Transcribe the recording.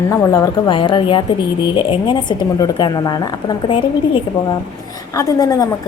വണ്ണമുള്ളവർക്ക് വയററിയാത്ത രീതിയിൽ എങ്ങനെ സെറ്റ് മുണ്ട് കൊടുക്കുക എന്നതാണ്. അപ്പോൾ നമുക്ക് നേരെ വീഡിയോയിലേക്ക് പോകാം. ആദ്യം തന്നെ നമുക്ക്